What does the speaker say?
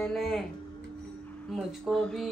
ने मुझको भी।